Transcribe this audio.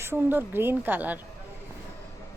সুন্দর green colour.